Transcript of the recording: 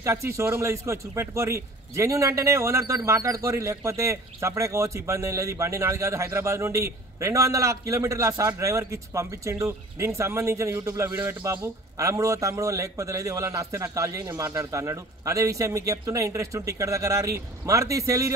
వచ్చి షోరూంలో తీసుకొని చూపెట్టుకోరి. జెన్యున్ అంటేనే ఓనర్ తోటి మాట్లాడుకోరి, లేకపోతే సపరేట్ కావచ్చు, ఇబ్బంది ఏం లేదు. ఈ బండి నాది కాదు, హైదరాబాద్ నుండి 200 కిలోమీటర్ల సార్ డ్రైవర్కి ఇచ్చి పంపించిండు. దీనికి సంబంధించిన యూట్యూబ్లో వీడియో పెట్టు బాబు, తమ్ముడు తమ్ముడు అని లేకపోతే లేదు, ఎవరన్నా వస్తే నాకు కాల్ చేయి, నేను మాట్లాడతా అన్నాడు. అదే విషయం మీకు చెప్తున్నా. ఇంట్రెస్ట్ ఉంటే ఇక్కడ దగ్గర మారుతి సెలీరియో.